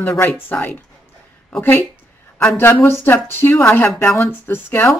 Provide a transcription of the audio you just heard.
The right side. Okay, I'm done with step two. I have balanced the scale.